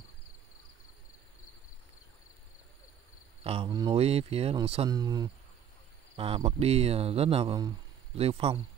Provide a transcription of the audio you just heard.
Ở nối phía đằng sân và bậc đi rất là rêu phong.